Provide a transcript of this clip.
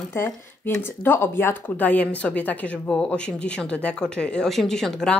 Więc do obiadku dajemy sobie takie, żeby było 80 deko, czy 80 gram.